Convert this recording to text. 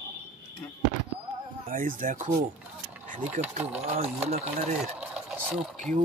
Guys দেখো helicopter, wow, yellow কালারের, so cute.